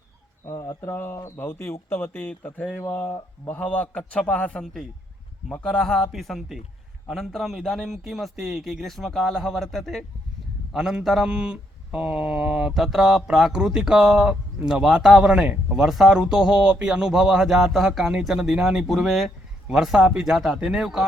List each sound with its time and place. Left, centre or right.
0.4 s speech: left
0.9 s speech: left
2.6 s a man's voice: left
3.1 s speech: left
3.6 s a man's voice: centre
5.6 s a man's voice: centre
10.8 s a man's voice: centre